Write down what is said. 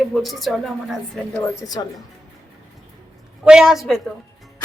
বলছি চলো, আমার হাজব্যান্ডও বলছে চলো। কই আসবে তো?